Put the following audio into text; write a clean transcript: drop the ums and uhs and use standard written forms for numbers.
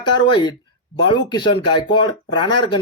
कारवाईत बाळू किसन गायकवाड, राहणार.